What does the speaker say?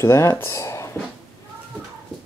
To that.